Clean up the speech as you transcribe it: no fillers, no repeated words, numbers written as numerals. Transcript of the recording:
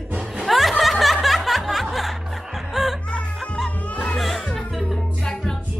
Background.